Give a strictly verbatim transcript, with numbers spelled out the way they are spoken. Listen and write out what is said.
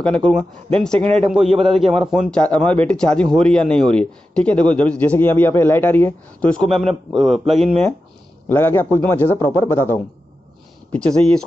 Connect करूँगा। Then second item को ये बता दें कि हमारा फोन हमारी बैटरी चार्जिंग हो रही है या नहीं हो रही है, ठीक है। देखो जब जैसे कि अभी यहाँ पे लाइट आ रही है तो इसको मैं अपने प्लग इन में लगा के आपको एकदम अच्छे से प्रॉपर बताता हूँ। पीछे से ये।